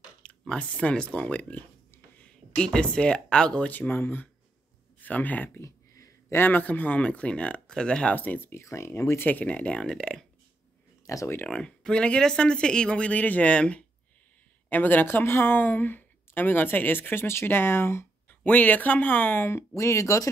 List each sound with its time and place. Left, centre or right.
0.2 s speech: centre
3.7 s speech: left
8.2 s speech: left
8.6 s speech: left
9.3 s speech: left
11.1 s speech: left
11.4 s speech: centre
14.7 s speech: left
18.4 s speech: left